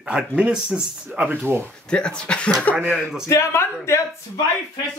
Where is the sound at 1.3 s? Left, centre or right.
Right.